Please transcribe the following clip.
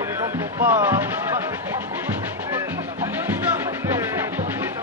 Les gens ne vont pas aussi bas.